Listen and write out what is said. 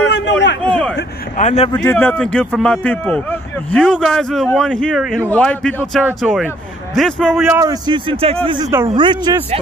I never did nothing good for my people. You guys are the one here in white people territory. This where we are is Houston, Texas. This is the richest.